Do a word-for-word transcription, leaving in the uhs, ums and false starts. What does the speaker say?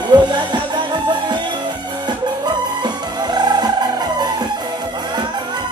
โยกย้ายตามได้ครับช่วงนี้